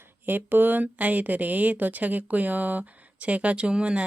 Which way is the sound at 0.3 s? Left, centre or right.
Right.